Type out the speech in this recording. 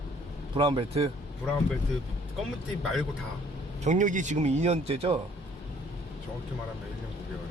Brown belt. Brown belt 검은띠 말고 다. 경력이 지금 2년째죠? 정확히 말하면 1년 9개월.